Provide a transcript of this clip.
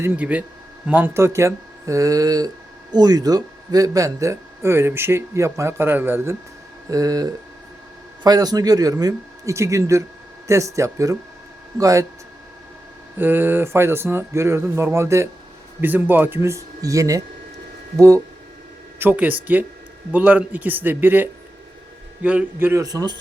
Dediğim gibi mantıken uydu ve ben de öyle bir şey yapmaya karar verdim. Faydasını görüyor muyum? 2 gündür test yapıyorum. Gayet faydasını görüyordum. Normalde bizim bu akümüz yeni. Bu çok eski. Bunların ikisi de biri görüyorsunuz.